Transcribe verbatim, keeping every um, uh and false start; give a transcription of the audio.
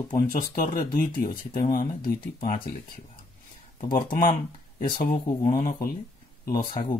ପଞ୍ଚସ୍ତରରେ ଦୁଇଟି ଅଛି, ତେଣୁ ଆମେ ଦୁଇଟି ପାଞ୍ଚ ଲେଖିବା। ତ ବର୍ତ୍ତମାନ ଏସବୁକୁ ଗୁଣନ କଲେ ଲସାଗୁ।